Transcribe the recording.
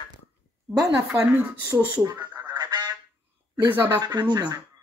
Bana famille soso, les abakuluna.